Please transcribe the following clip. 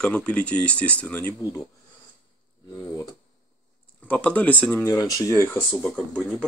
Но пилить я, естественно, не буду. Вот. Попадались они мне раньше, я их особо как бы не брал.